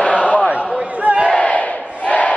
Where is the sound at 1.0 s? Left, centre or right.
Right.